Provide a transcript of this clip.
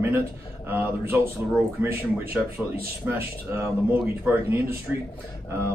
Minute. The results of the Royal Commission, which absolutely smashed the mortgage broking industry.